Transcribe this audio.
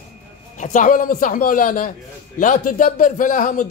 صح ولا مو صح مولانا؟ لا تدبر فلها.